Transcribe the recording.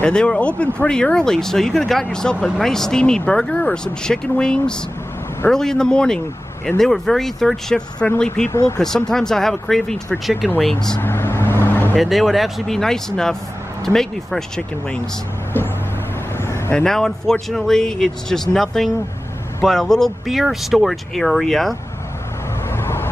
And they were open pretty early, so you could have got yourself a nice steamy burger or some chicken wings early in the morning. And they were very third shift friendly people, because sometimes I have a craving for chicken wings, and they would actually be nice enough to make me fresh chicken wings. And now, unfortunately, it's just nothing but a little beer storage area.